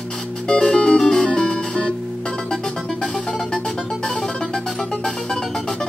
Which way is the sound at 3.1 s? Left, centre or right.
Left.